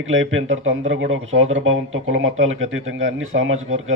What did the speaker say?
అయిపోయిన తర్వాత అందరూ కూడా ఒక సోదరభావంతో కుల మతాలకు అతీతంగా అన్ని సామాజిక వర్గాలు.